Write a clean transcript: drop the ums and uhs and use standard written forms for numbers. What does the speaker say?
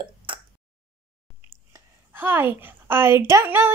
Hi, I don't know.